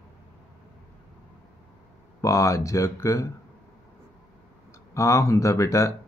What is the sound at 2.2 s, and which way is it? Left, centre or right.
Speech, left.